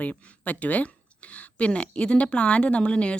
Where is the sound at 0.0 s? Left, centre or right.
Left.